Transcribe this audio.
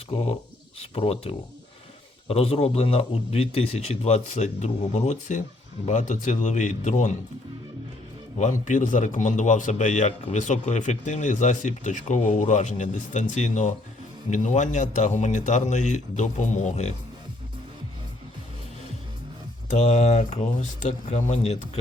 Спротиву. Розроблена у 2022 році, багатоцільовий дрон "Вампір" зарекомендував себе як високоефективний засіб точкового ураження, дистанційного мінування та гуманітарної допомоги. Так, ось така монетка.